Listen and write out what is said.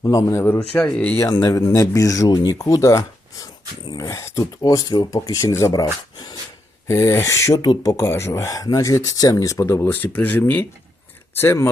Воно мене виручає, я не біжу нікуди. Тут острів поки ще не забрав. Що тут покажу? Значить, це мені сподобалось, ці прижимні. Це,